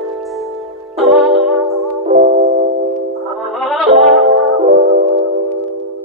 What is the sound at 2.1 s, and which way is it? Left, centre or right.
Music, centre.